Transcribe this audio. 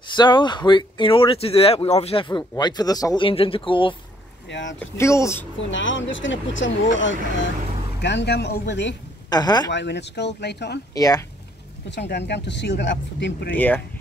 So, in order to do that, we obviously have to wait for this whole engine to cool off. Yeah, just feels. For now, I'm just going to put some more gun gum over there. When it's cold later on. Put some gun gum to seal that up for temporary. Yeah.